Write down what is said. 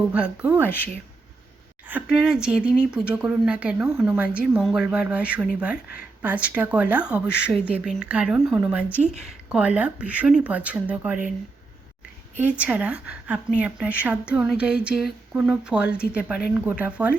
সৌভাগ্যও আসে। আপনারা যেদিনই পুজো করুন না কেন হনুমানজির মঙ্গলবার বা শনিবার 5টা কলা অবশ্যই দেবেন, কারণ হনুমানজি কলা ভীষণই পছন্দ করেন। এছাড়া আপনি আপনার সাধ্য অনুযায়ী যে কোনো ফল দিতে পারেন, গোটা ফল।